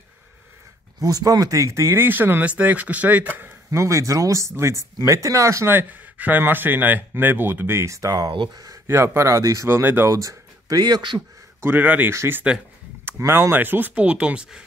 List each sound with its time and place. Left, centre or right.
1.0 s speech: right
2.0 s speech: right
3.7 s speech: right
5.7 s speech: right
7.9 s speech: right
8.8 s speech: right
9.7 s speech: right
10.0 s speech: right
11.6 s speech: right
12.1 s speech: right; by 14.6 s centre